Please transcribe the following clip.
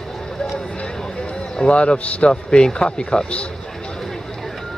A lot of stuff being coffee cups.